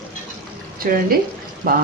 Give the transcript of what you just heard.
చూడండి.